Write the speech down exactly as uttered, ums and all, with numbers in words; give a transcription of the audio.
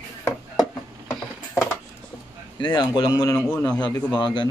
Hinayaan ko lang muna ng una. Sabi ko baka gano'n.